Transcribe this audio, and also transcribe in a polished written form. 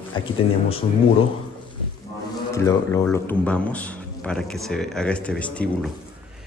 Aquí teníamos un muro que lo tumbamos para que se haga este vestíbulo.